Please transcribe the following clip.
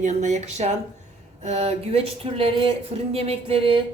Yanına yakışan güveç türleri, fırın yemekleri.